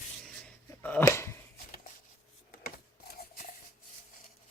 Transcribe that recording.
Ugh.